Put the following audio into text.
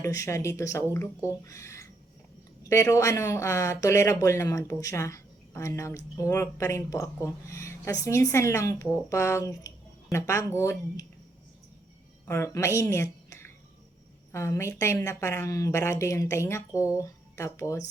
Siya dito sa ulo ko. Pero ano, tolerable naman po siya. Nag-work pa rin po ako. Tapos minsan lang po, pag napagod or mainit, may time na parang barado yung tainga ko. Tapos,